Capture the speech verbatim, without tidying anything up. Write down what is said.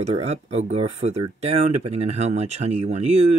Further up or go further down, depending on how much honey you want to use.